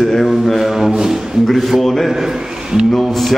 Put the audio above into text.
È un grifone, non siamo.